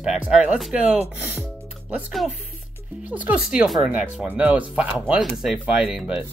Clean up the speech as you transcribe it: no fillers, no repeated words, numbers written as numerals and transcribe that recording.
Packs. All right, let's go steel for our next one. No, it's I wanted to say fighting, but.